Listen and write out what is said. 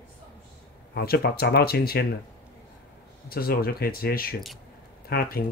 好，就找到芊芊了。这时候我就可以直接选它的频。